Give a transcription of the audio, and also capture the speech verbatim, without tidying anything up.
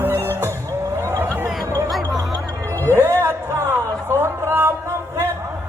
เฮ้ชาสอนรามน้ำเพชร